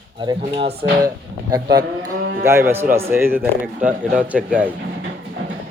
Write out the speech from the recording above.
আর এখানে আছে একটা গাই বাছুর আছে, এই যে দেখেন একটা, এটা হচ্ছে গাই।